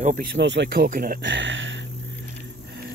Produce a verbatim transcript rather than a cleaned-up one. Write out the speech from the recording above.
I hope he smells like coconut.